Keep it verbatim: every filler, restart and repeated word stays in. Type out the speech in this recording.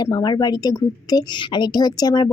মামার বাড়িতে ঘুরতে। আর এটা হচ্ছে আমার।